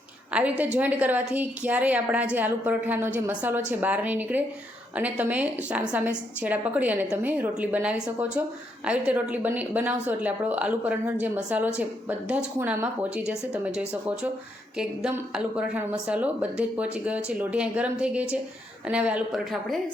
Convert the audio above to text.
આવી રીતે જોઈન્ટ કરવાથી ક્યારેય આપણા જે આલુ પરોઠાનો જે મસાલો છે બહાર નહીં નીકળે અને તમે સામ સામે છેડા પકડી અને તમે રોટલી બનાવી શકો છો. આવી રીતે રોટલી બનાવશો એટલે આપણો આલુ પરોઠાનો જે મસાલો છે બધા જ ખૂણામાં પહોંચી જશે. તમે જોઈ શકો છો કે એકદમ આલુ પરોઠાનો મસાલો બધે જ પહોંચી ગયો છે. લોઢી અહીં ગરમ થઈ ગઈ છે અને હવે આલુ પરોઠા આપણે